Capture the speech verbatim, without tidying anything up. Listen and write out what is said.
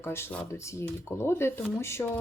Яка йшла до цієї колоди, тому що.